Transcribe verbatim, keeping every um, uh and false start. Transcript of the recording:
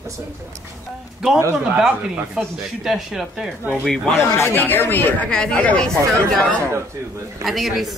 Go up on the balcony and fucking shoot that shit up there. Well, we want to I think it'd be okay. I think it'd be so dope. I think it'd be.